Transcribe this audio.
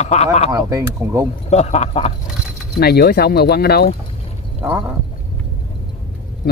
Mới hồi đầu tiên còn run. Này giữa sông rồi quăng ở đâu? Đó.